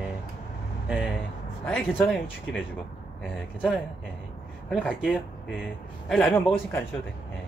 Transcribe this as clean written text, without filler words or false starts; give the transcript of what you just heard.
예. 아이, 괜찮아요. 춥긴 해주고. 예, 괜찮아요. 예. 그러면 갈게요. 예. 아니, 라면 먹었으니까 안 쉬어도 돼. 예.